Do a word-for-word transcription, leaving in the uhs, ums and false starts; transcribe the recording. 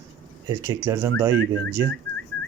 Erkeklerden daha iyi bence.